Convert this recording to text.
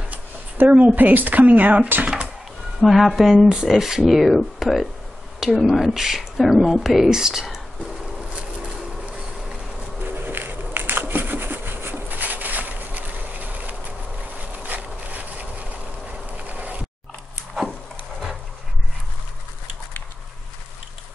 Thermal paste coming out. What happens if you put too much thermal paste?